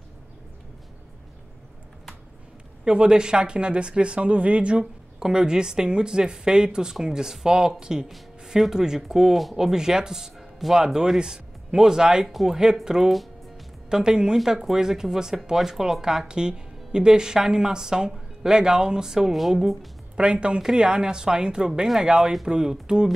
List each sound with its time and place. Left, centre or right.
2.8 s a woman's voice: centre
12.3 s speech: centre
12.8 s a woman's voice: centre
20.2 s a woman's voice: right